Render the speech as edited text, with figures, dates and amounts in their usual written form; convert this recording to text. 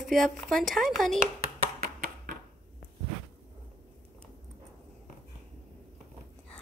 You have a fun time, honey.